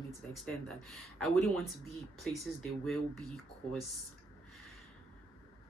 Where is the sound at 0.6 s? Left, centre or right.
Centre.